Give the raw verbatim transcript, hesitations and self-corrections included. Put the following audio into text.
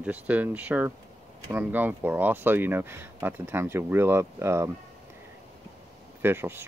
Just to ensure what I'm going for. Also, you know, lots of times you'll reel up, um, fish will